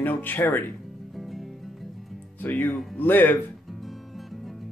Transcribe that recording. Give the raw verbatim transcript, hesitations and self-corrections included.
No charity. So you live.